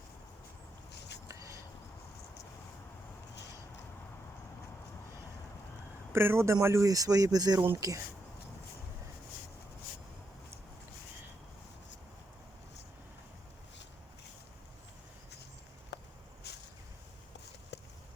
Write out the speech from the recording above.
Природа малює свої візерунки.